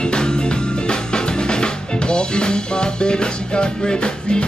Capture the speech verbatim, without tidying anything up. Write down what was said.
Walking with my baby, she got great feet.